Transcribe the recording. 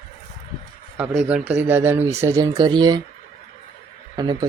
આપણે ગણપતિ દાદાનું વિસર્જન કરીએ અને.